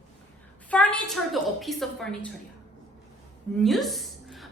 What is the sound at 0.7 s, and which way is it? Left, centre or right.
A woman's voice, centre.